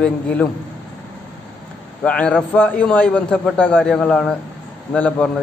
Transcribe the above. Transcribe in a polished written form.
എങ്കിലും അറഫയുമായി ബന്ധപ്പെട്ട കാര്യങ്ങളാണ് ഇന്നലെ പറഞ്ഞത്.